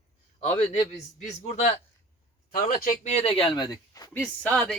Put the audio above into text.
Abi ne biz burada tarla çekmeye de gelmedik. Biz sade.